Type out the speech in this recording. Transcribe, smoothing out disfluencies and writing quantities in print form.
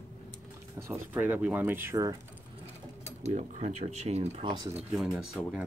That's what I was afraid of. We want to make sure we don't crunch our chain in the process of doing this, so we're gonna